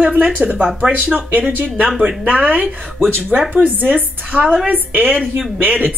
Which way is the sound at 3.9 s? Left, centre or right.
Right.